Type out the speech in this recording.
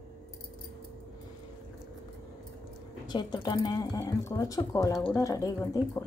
చేతితోటనే అనుకోవచ్చు. కోలా కూడా రెడీగా ఉంది. కోలా.